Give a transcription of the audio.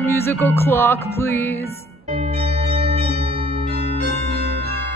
Musical clock, please.